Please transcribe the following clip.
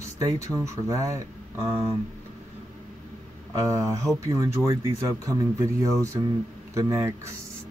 Stay tuned for that. I hope you enjoyed these upcoming videos in the next